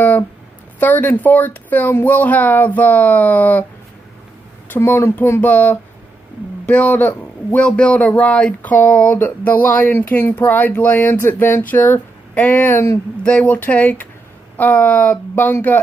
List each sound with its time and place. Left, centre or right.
0.7 s a man's voice: left
4.7 s a child's voice: left
5.4 s a man's voice: left
12.6 s a child's voice: left
13.2 s a man's voice: centre